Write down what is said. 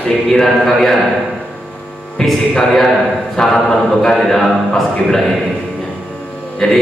Pikiran kalian, fisik kalian sangat menentukan di dalam paskibra ini. Jadi.